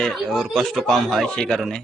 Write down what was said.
ওর কষ্ট কম হয় সেই কারণে।